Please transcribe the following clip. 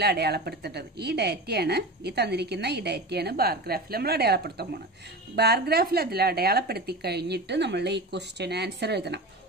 അടയാളപ്പെടുത്തേണ്ടത്. ഈ ഡാറ്റയാണ്, ഈ തന്നിരിക്കുന്ന ഈ ഡാറ്റയാണ് ബാർ ഗ്രാഫിൽ നമ്മൾ അടയാളപ്പെടുത്താൻ പോണത്. ബാർ ഗ്രാഫിൽ അതിൽ അടയാളപ്പെടുത്തി കഴിഞ്ഞിട്ട് നമ്മൾ ഈ ക്വസ്റ്റ്യൻ ആൻസർ എഴുതണം.